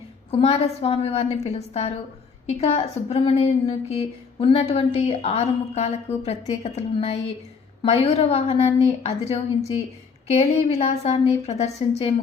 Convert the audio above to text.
కుమారస్వామి వారిని పిలుస్తారు. ఇక సుబ్రహ్మణ్యునికి ఉన్నటువంటి 6 ముఖాలకు ప్రత్యేకతలు ఉన్నాయి. మయూర వాహనాన్ని అధిరోహించి కేళీ విలాసాన్ని ప్రదర్శించే.